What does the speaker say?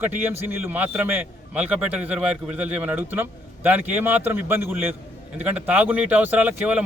1 TMC నీళ్లు మాత్రమే మల్కపేట రిజర్వాయర్కు విడుదల చేయమని అడుగుతున్నాం. దానికి ఏమాత్రం ఇబ్బంది కూడా లేదు. ఎందుకంటే తాగునీటి అవసరాలకు కేవలం